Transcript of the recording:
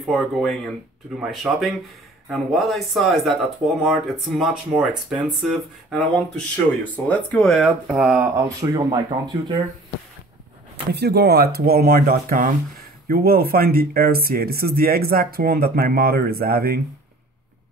Before going in to do my shopping. And what I saw is that at Walmart it's much more expensive, and I want to show you. So let's go ahead, I'll show you on my computer. If you go at walmart.com, you will find the RCA. This is the exact one that my mother is having.